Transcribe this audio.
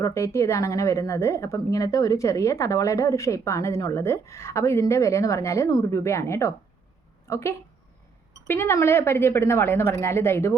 Rotate ചെയ്താണ് അങ്ങനെ വരുന്നത്. അപ്പം ഇങ്ങനത്തെ ഒരു ചെറിയ തടവളയുടെ ഒരു ഷേപ്പാണ് ഇതിനുള്ളത്. അപ്പോൾ ഇതിന്റെ വിലയെന്ന് പറഞ്ഞാൽ 100 രൂപയാണ് കേട്ടോ. ഓക്കെ, പിന്നെ നമ്മൾ പരിചയപ്പെടുന്ന വളയെന്ന് പറഞ്ഞാൽ ഇതാ.